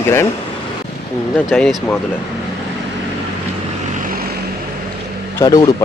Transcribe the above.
நினைக்கிறேன். இதுதான் சைனீஸ் மாதுளை. சடுகுடு.